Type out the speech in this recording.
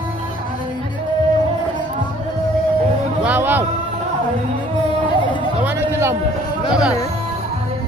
Waaw waaw. Dama ne ci lamb. Dakar.